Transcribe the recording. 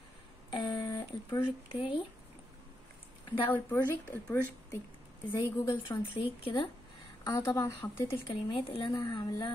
ال project بتاعي ده أول project. ال project زي Google Translate كده. أنا طبعا حطيت الكلمات اللي أنا هعمل لها.